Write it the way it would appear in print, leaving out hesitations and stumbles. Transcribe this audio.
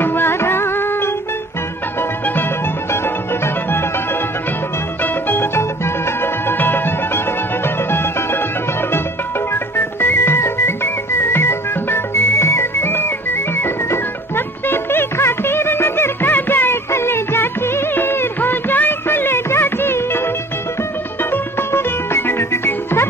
हुआ राम। सबसे तीखा तीर नजर का जाए कलेजा चीर, हो जाए कलेजा चीर।